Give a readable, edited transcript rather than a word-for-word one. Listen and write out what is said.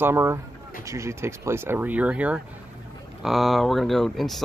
Summer, which usually takes place every year here. We're going to go inside.